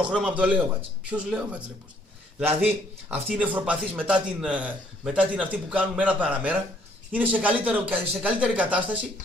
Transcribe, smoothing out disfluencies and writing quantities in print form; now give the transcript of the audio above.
Χρώμα από το Λέοβατς. Ποιος Λέοβατς, ρε πώς; Δηλαδή, αυτοί οι νεφροπαθείς μετά την αυτή που κάνουν μέρα παραμέρα, είναι σε καλύτερη κατάσταση.